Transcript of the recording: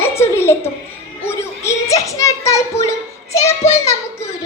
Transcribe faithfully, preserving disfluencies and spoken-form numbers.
തലച്ചോറിലെത്തും. ഒരു ഇഞ്ചക്ഷൻ എടുത്താൽ പോലും ചിലപ്പോൾ നമുക്ക്.